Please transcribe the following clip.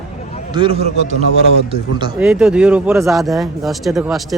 দুইয়ের উপরে কত না বরাবর দুই, কোনটা? এই তো দুইয়ের উপরে যা দেয়, 10টা তো 5টা।